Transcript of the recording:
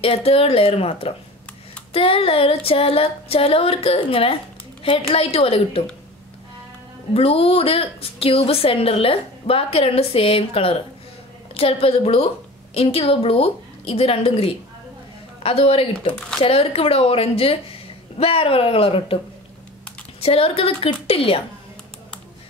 Third layer മാത്രം. Third layer ചിലവർക്ക് ഇങ്ങനെ ഹെഡ് ലൈറ്റ് പോലെ കിട്ടും. ബ്ലൂ ഒരു ക്യൂബ് സെൻറ്ററിൽ, ബാക്കി രണ്ട് സെയിം കളർ. ചിലപ്പോൾ ഇത് ബ്ലൂ, എനിക്കിത് ബ്ലൂ, ഇത് രണ്ടും ഗ്രീൻ, അതുപോലെ കിട്ടും. ചിലവർക്ക് ഇവിടെ ഓറഞ്ച്, വേറെ വേറെ കളർ കിട്ടും. ചിലവർക്കിത് കിട്ടില്ല.